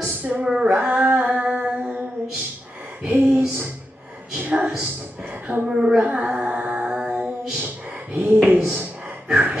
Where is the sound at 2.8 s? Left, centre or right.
Right.